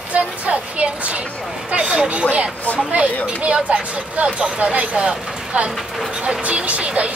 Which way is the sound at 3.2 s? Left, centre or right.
Right.